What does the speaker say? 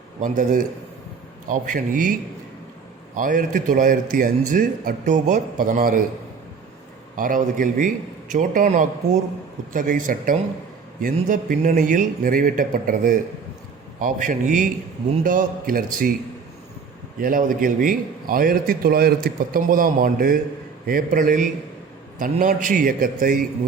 வந்தது? ஆப்ஷன் இ 1905 அக்டோபர் 16. ஆறாவது கேள்வி, சோட்டா நாக்பூர் குத்தகை சட்டம் எந்த பின்னணியில் நிறைவேற்றப்பட்டது? ஆப்ஷன் இ முண்டா கிளர்ச்சி. ஏழாவது கேள்வி, 1919ஆம் ஆண்டு ஏப்ரலில் தன்னாட்சி இயக்கத்தை